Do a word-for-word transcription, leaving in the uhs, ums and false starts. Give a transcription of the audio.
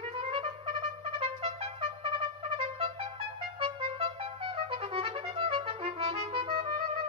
(no speech)